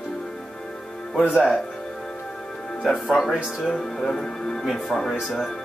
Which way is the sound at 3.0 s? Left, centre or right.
Centre.